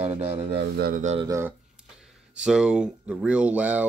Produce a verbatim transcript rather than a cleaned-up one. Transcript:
Da, da, da, da, da, da, da, da. So the real loud.